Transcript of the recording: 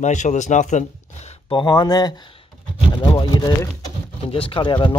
Make sure there's nothing behind there, and then what you do, you can just cut out a